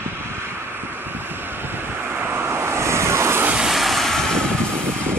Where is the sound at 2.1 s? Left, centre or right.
Right.